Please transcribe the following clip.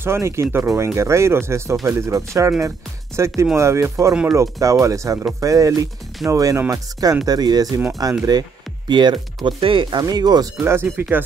Sony, quinto Rubén Guerreiro, sexto Félix Grobscharner, séptimo David Fórmulo, octavo Alessandro Fedeli, noveno Max Canter y décimo André Pierre Coté. Amigos, clasificación.